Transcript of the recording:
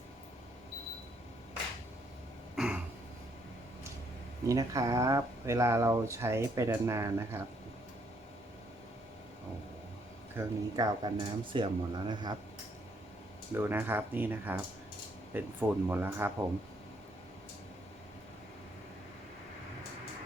นี่นะครับ เวลาเราใช้ไปนานๆนะครับ โอ้ เครื่องนี้กาวกันน้ำเสื่อมหมดแล้วนะครับ ดูนะครับนี่นะครับ เป็นฝุ่นหมดแล้วครับผม